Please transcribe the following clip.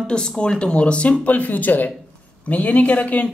To school tomorrow, simple future है। मैं ये नहीं कह रहा कि इन